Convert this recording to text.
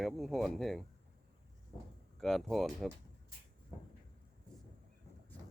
ครับ มันฮ้อนแฮง อากาศฮ้อนครับ